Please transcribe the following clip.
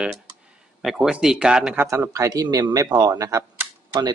micro SD card นะครับสำหรับใครที่เมมไม่พอนะครับ เพราะใน